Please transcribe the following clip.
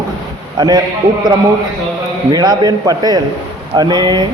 અને ઉપપ્રમુખ વીણાબેન પટેલ અને.